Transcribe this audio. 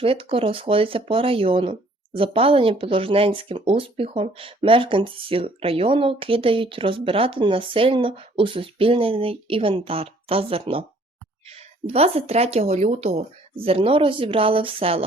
Швидко розходиться по району. Запалені положненським успіхом, мешканці сіл району кидають розбирати насильно усуспільнений інвентар та зерно. 23 лютого зерно розібрали в селах.